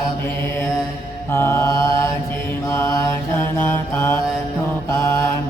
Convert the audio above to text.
Pacchimājanatānukampamānasā